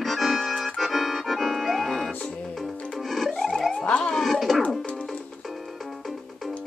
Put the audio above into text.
Yes, here.